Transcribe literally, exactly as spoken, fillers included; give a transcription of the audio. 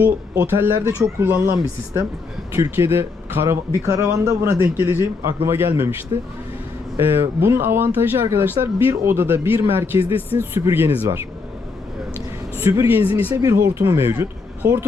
Bu otellerde çok kullanılan bir sistem. Türkiye'de karav- bir karavanda buna denk geleceğim aklıma gelmemişti. Ee, bunun avantajı arkadaşlar, bir odada bir merkezde sizin süpürgeniz var. Süpürgenizin ise bir hortumu mevcut. Hortum